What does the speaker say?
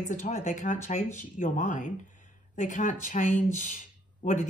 are tied. They can't change your mind. They can't change what it